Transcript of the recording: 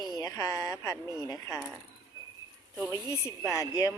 นะคะ ผัดหมี่นะคะ ถุงละ20 บาทเยอะ